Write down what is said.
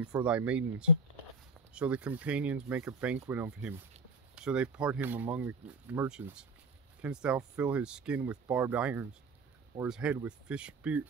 For thy maidens? Shall the companions make a banquet of him? Shall they part him among the merchants? Canst thou fill his skin with barbed irons, or his head with fish